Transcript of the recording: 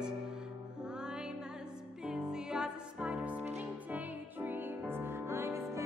I'm as busy as a spider spinning daydreams. I'm as